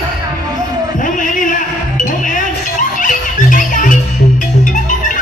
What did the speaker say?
ผมเองนี่แหละ ผมเอง